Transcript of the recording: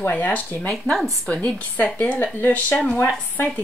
Voyage qui est maintenant disponible, qui s'appelle le Chamois.